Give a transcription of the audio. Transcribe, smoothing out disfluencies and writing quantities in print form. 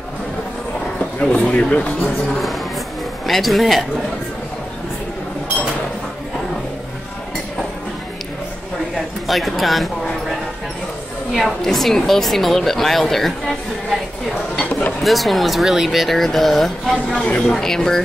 That was one of your picks. Imagine that. I like the pecan. They both seem a little bit milder. This one was really bitter, the amber.